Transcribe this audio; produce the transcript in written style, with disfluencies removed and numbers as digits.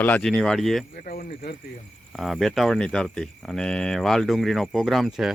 કલાજીની વાડીએ. બેટાવરની ધરતી એમ. બેટાવળની ધરતી અને વાલ ડુંગળીનો પ્રોગ્રામ છે.